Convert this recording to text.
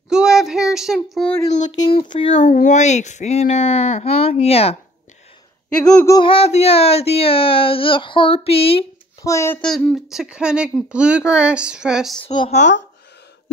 Go have Harrison Ford and Looking for Your Wife, and, huh? Yeah. Yeah, go have the Harpy play at the Taconic Bluegrass Festival, huh?